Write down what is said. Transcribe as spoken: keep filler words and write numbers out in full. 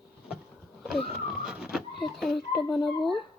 এখানে একটা বানাবো।